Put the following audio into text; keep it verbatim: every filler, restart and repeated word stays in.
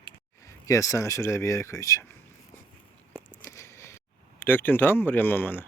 Gel sana şuraya bir yere koyacağım. Döktüm, tamam mı buraya mamanı?